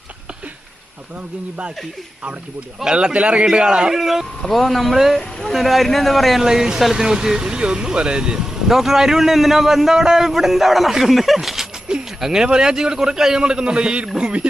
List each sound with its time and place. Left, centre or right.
2.8 s speech: centre
3.9 s speech: centre
6.4 s speech: centre